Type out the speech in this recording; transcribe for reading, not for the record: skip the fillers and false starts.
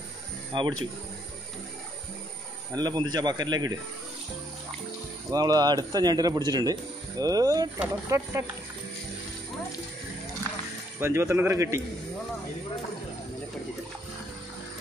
ആ പിടിച്ചു, നല്ല പൊന്തിച്ച ബക്കറ്റിലേക്ക് ഇട്. അപ്പോൾ നമ്മൾ അടുത്ത ഞണ്ടിനെ പിടിച്ചിട്ടുണ്ട്. 5-10 എണ്ണത്തിന് കിട്ടി.